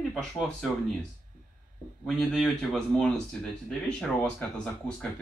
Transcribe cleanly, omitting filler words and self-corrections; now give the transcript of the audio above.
И пошло все вниз. Вы не даете возможности дойти до вечера, у вас какая-то закуска.